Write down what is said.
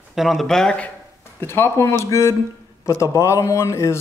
Then on the back, the top one was good, but the bottom one is